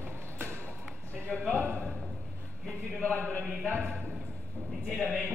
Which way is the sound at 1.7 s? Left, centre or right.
Centre.